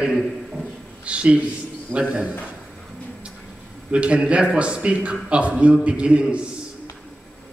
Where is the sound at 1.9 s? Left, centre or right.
Centre.